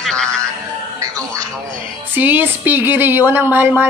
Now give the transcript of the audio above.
Sa negosyo. Sis, piggery yun. Ang mahal-mahal.